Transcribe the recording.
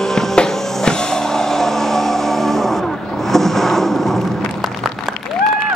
(no speech)